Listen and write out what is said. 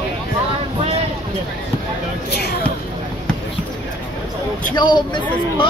Yo, Mrs.